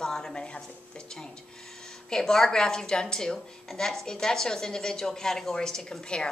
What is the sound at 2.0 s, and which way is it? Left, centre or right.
A woman's voice, centre.